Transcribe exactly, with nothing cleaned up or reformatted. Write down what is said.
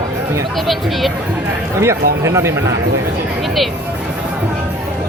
เป็นไง เมื่อกี้เป็นชีส ไม่อยากลองเทนราเมนมานานแล้วเว้ย กินดิ